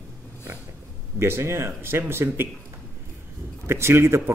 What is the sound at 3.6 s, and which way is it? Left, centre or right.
Speech, right.